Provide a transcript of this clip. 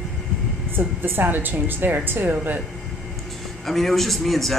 So the sound had changed there too, but... I mean, it was just me and Zach.